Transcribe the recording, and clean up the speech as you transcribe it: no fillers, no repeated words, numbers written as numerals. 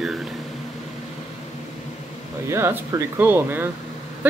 But yeah, that's pretty cool, man. I think